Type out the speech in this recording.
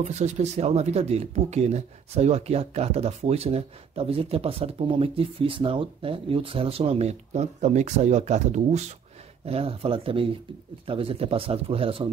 Pessoa especial na vida dele. Por quê, né? Saiu aqui a carta da foice, né? Talvez ele tenha passado por um momento difícil, né, em outros relacionamentos. Tanto também que saiu a carta do urso, falar também, talvez ele tenha passado por um relacionamento.